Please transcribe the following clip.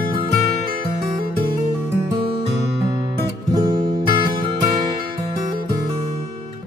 (no speech)